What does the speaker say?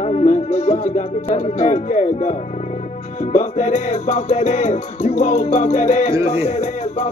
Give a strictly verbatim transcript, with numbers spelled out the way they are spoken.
Man, what you got to tell me? Yeah, dog. Bounce that ass, bounce that ass. You hoes bounce that ass, bounce that ass, bounce.